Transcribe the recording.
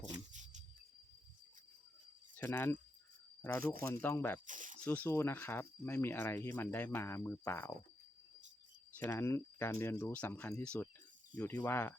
ผม ฉะนั้น เราทุกคนต้องแบบสู้ๆนะครับ ไม่มีอะไรที่มันได้มามือเปล่า ฉะนั้นการเรียนรู้สำคัญที่สุดอยู่ที่ว่า